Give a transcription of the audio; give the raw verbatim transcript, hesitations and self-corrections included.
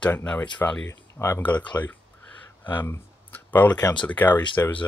don't know its value. I haven't got a clue. Um, by all accounts at the garage there was